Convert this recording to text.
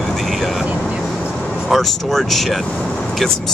Our storage shed, get some